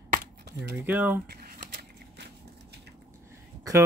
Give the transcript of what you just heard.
There we go.